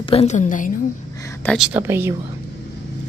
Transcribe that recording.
Pw ntawm ntaiv no, tab tsis tau pais yuav.